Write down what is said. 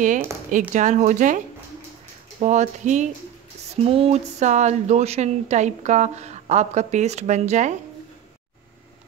ये एक जान हो जाए, बहुत ही स्मूथ सा लोशन टाइप का आपका पेस्ट बन जाए।